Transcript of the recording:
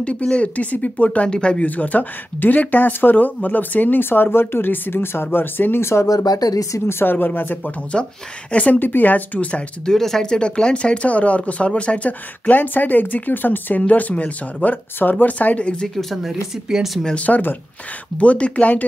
एसएमटिपीले TCP port 25 use गर्छ। Direct transfer हो, मतलब sending server to receiving server, sending सर्भरबाट receiving सर्भरमा चाहिँ पठाउँछ। SMTP has two sides, दुईवटा side छ, एउटा क्लाइन्ट साइड छ र अर्को सर्भर साइड छ। Client side executes on sender's mail server, server side executes on recipient's mail server. Both the client.